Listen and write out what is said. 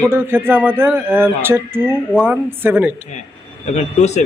কোডের ক্ষেত্রে আমাদের হচ্ছে 2178। হ্যাঁ, এবং 27।